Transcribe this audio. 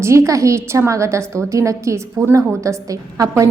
जी काही इच्छा मागत असतो ती नक्कीच पूर्ण होत असते. आपण.